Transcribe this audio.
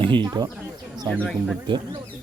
வாங்கிட்டோம் சாமி கும்பிட்டு.